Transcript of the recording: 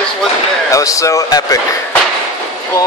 That was so epic.